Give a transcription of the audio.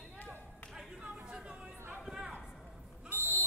Hey, you know what you're doing? Up and out. Look.